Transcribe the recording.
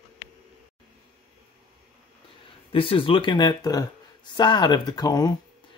This is looking at the side of the comb.